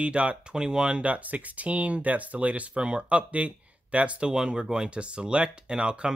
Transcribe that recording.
3.21.16, that's the latest firmware update. That's the one we're going to select, and I'll come